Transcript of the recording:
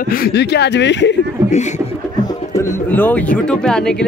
ये क्या आज भाई? तो लोग यूट्यूब पे आने के लिए।